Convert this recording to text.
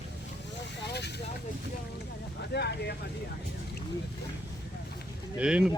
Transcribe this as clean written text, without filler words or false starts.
Ĩno.